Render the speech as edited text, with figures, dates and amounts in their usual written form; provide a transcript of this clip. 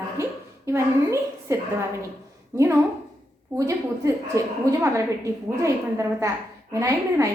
ఇవన్నీ సిద్ధమవని నేను పూజ మొదలుపెట్టి పూజ అయిపోయిన తర్వాత వినాయకుడికి.